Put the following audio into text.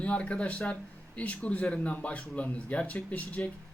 Arkadaşlar. İşkur üzerinden başvurularınız gerçekleşecek.